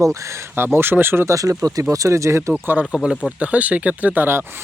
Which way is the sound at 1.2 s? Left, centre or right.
Right.